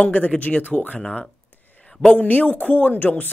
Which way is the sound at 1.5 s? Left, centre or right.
Left.